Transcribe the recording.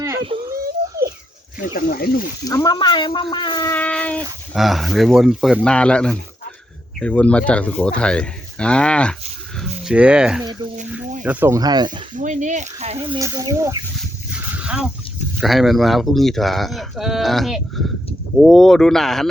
ไม่ตั้งหลายลูก เอามาใหม่ เอามาใหม่ ยายวนเปิดหน้าแล้วนั่น ยายวนมาจากสุโขทัย เจ๊ เมดูด้วย จะส่งให้ นุ้ยนี่ ถ่ายให้เมดู เอา ก็ให้มันมาพรุ่งนี้เถอะ นี่ เออ นี่ โอ้ ดูหน้า หัน